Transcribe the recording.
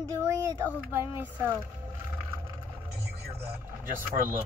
I'm doing it all by myself. Do you hear that? Just for looks.